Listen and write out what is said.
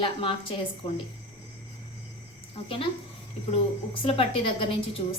ఇలా మార్క్ చేసుకోండి. ఓకేనా? ఇప్పుడు ఉక్సుల పట్టి దగ్గర నుంచి చూస్తే.